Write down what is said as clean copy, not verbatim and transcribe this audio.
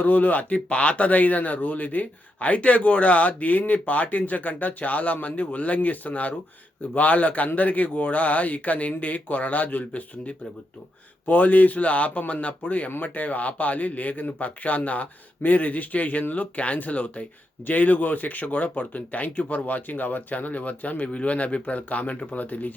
Rule అతి పాతదైన rule ఇది. అయితే కూడా దీన్ని పాటించకుండా చాలామంది ఉల్లంఘిస్తున్నారు. వాళ్ళకందరికీ కూడా ఇక నుండి కొరడా జుల్పిస్తుంది ప్రభుత్వం. పోలీసులు ఆపమన్నప్పుడు ఎమ్మటే ఆపాలి, లేని పక్షాన మీ రిజిస్ట్రేషన్లు క్యాన్సిల్ అవుతాయి, జైలు శిక్ష కూడా పడుతుంది. Thank you for watching our channel, your channel. మీ విలువైన అభిప్రాయాలు కామెంట్ రూపంలో తెలియజేయండి.